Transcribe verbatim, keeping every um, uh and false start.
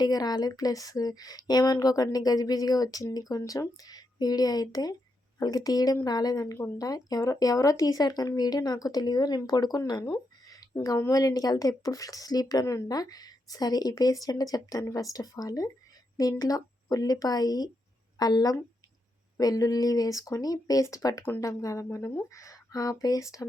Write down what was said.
రాలేదు. ప్లస్ ఏమనుకోకండి, గజిబిజిగా వచ్చింది కొంచెం వీడియో అయితే. వాళ్ళకి తీయడం రాలేదనుకుంటా, ఎవరో ఎవరో తీశారు కానీ వీడియో నాకు తెలియదు. నేను పడుకున్నాను. ఇంకా అమ్మ వాళ్ళ ఇంటికి వెళ్తే ఎప్పుడు స్లీప్లోనే ఉంటా. సరే, ఈ పేస్ట్ అంటే చెప్తాను. First of all దీంట్లో ఉల్లిపాయ, అల్లం, వెల్లుల్లి వేసుకొని పేస్ట్ పట్టుకుంటాం కదా మనము, ఆ పేస్ట్.